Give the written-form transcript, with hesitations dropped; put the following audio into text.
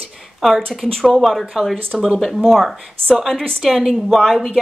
or to control watercolor just a little bit more. So understanding why we get